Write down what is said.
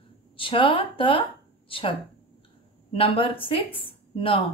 छ त छत। नंबर 6 न।